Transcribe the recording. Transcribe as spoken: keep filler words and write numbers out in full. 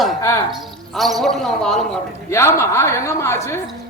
ஆ. அவன் வீட்டுல நான் வாழ மாட்டோம். ஏமா, என்னம்மா ஆச்சு?